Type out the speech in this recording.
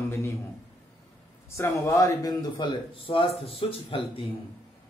हूँ। श्रमवारि बिंदु फल स्वास्थ्य सुच फलती हूँ।